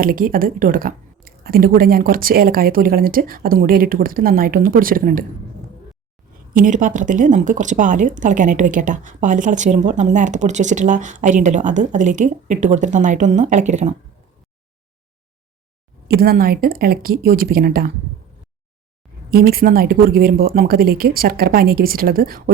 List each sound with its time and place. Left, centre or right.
0.0 s a woman's voice: right
6.5 s speech: right
16.0 s a woman's voice: right
19.3 s a woman's voice: right